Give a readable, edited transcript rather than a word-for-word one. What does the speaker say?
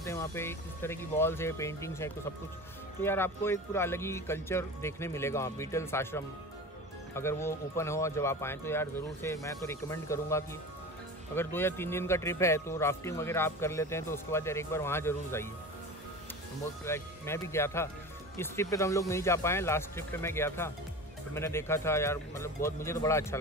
वहाँ पे इस तरह की वॉल्स है, पेंटिंग्स है, तो सब कुछ। तो यार आपको एक पूरा अलग ही कल्चर देखने मिलेगा वहाँ। बीटल्स आश्रम अगर वो ओपन हो जब आप आएँ तो यार ज़रूर से मैं तो रिकमेंड करूँगा कि अगर 2 या 3 दिन का ट्रिप है तो राफ्टिंग वगैरह आप कर लेते हैं तो उसके बाद यार एक बार वहाँ ज़रूर जाइए। लाइक मैं भी गया था इस ट्रिप पे, तो हम लोग नहीं जा पाए, लास्ट ट्रिप पे मैं गया था तो मैंने देखा था यार, मतलब बहुत मुझे तो बड़ा अच्छा।